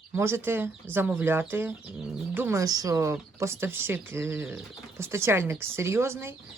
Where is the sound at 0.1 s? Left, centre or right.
Centre.